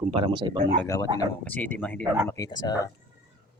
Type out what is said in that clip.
Kumpara mo sa ibang manggagawa, tingnan mo. Kasi hindi naman makita sa.